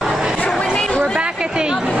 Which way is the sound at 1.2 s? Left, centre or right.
Centre.